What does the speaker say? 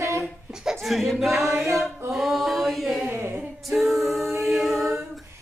To you, Naya, oh yeah, to you.